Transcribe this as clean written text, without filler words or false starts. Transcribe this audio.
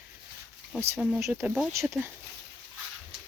Ось ви можете бачити.